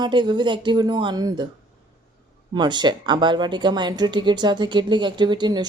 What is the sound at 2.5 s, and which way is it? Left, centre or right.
Speech, centre.